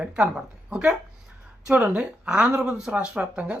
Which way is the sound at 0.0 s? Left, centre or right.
Centre.